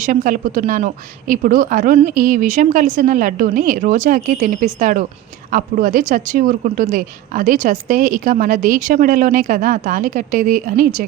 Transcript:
విషం కలుపుతున్నాను. ఇప్పుడు అరుణ్ ఈ విషం కలిసిన లడ్డూని రోజాకి తినిపిస్తాడు. అప్పుడు అది చచ్చి ఊరుకుంటుంది. అది చస్తే ఇక మన దీక్ష మెడలోనే కదా తాళి కట్టేది అని.